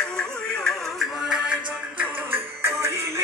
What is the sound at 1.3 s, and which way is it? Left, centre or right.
Music, centre.